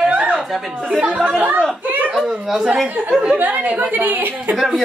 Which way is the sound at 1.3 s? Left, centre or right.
Right.